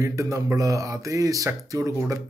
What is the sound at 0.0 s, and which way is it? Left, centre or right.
Speech, right.